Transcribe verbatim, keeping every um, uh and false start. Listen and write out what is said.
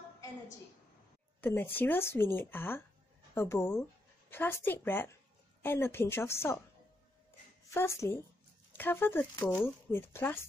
Energy. The materials we need are a bowl, plastic wrap, and a pinch of salt. Firstly, cover the bowl with plastic.